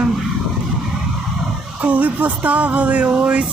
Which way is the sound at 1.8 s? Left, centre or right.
Right.